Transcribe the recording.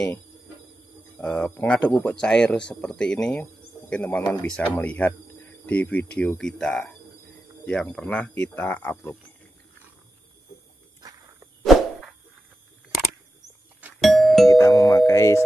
Pengaduk pupuk cair seperti ini mungkin teman-teman bisa melihat di video kita yang pernah kita upload. Kita memakai